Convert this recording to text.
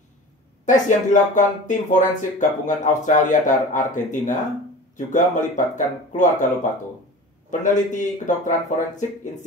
Tes yang dilakukan tim forensik gabungan Australia dan Argentina juga melibatkan keluarga Lobato. Peneliti kedokteran forensik.